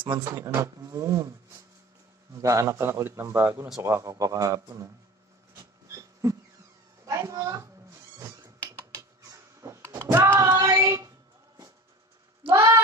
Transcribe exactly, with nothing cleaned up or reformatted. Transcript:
Months na yung anak mo. Mag-aanak ka na ulit ng bago. Nasuka ka pa kahapon, ha. Bye, Ma. Bye! Bye!